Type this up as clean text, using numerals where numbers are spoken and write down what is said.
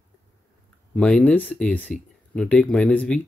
minus AC. Now take minus B.